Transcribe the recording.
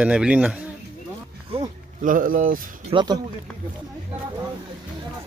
De neblina. Los platos.